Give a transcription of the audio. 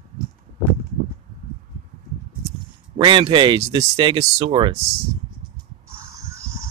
Rampage, the Stegosaurus.